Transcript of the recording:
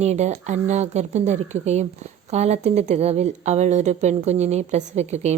പിന്നീട് അന്നാ ഗർഭം ധരിക്കുകയും കാലത്തിന്റെ തികവിൽ അവൾ ഒരു പെൺകുഞ്ഞിനെ പ്രസവിക്കുകയും.